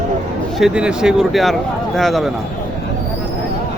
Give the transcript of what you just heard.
সেদিনের সেই গরুটি আর দেখা যাবে না।